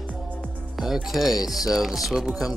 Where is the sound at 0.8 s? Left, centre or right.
Centre.